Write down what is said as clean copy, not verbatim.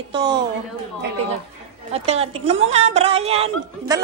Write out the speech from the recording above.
Ito. At tignan mo nga, Brian.